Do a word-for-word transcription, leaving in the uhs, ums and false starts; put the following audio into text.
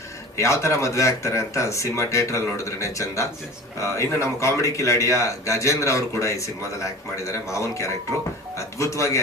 ಯಾವ ತರ ಮದ್ವೆ ಆಗ್ತಾರೆ ಅಂತ ಸಿನಿಮಾ ಥಿಯೇಟರ್ ಅಲ್ಲಿ ನೋಡಿದ್ರೇನೆ ಚಂದ. ಆ, ಇನ್ನು ನಮ್ಮ ಕಾಮಿಡಿ ಕಿಲಾಡಿಯ ಗಜೇಂದ್ರ ಅವರು ಕೂಡ ಈ ಸಿನಿಮಾದಲ್ಲಿ ಆಕ್ಟ್ ಮಾಡಿದ್ದಾರೆ. ಮಾವನ್ ಕ್ಯಾರೆಕ್ಟರ್ ಅದ್ಭುತವಾಗಿ.